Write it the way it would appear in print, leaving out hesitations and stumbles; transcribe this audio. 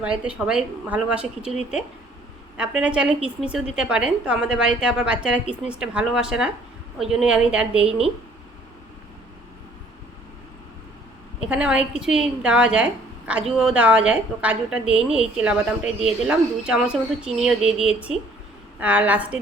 বাড়িতে সবাই ভালোবাসে খিচুড়িতে। আপনারা চাইলে কিশমিশও দিতে পারেন। তো আমাদের বাড়িতে আবার বাচ্চারা কিশমিশটা ভালোবাসে না, ওই জন্যই আমি আর দেইনি। এখানে অনেক কিছুই দেওয়া যায়, কাজুও দেওয়া যায়, তো কাজুটা দেইনি, এই চিলাবাদামটাই দিয়ে দিলাম। 2 চামচের মতো চিনিও দিয়ে দিয়েছি। আর লাস্টে।